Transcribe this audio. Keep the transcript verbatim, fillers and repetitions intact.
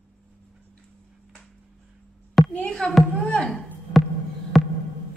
นี่ค่ะเพื่อนๆ